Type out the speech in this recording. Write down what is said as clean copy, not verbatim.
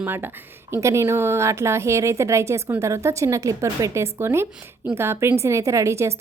అనమాట. ఇంకా నేను అట్లా హెయిర్ అయితే డ్రై చేసుకున్న తర్వాత చిన్న క్లిప్పర్ పెట్టేసుకొని ఇంకా ప్రిన్సీని అయితే రెడీ చేస్తున్నాను.